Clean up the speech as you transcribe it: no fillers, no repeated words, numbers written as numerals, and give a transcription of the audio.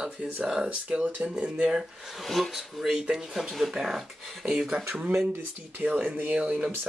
Of his skeleton in there. Looks great. Then you come to the back, and you've got tremendous detail in the alien himself.